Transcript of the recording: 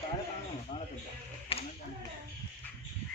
താഴെ കാണുമോ? കാണത്തില്ല. കാണാൻ ചാൻസ്.